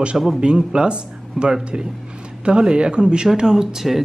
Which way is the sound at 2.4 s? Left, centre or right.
Right.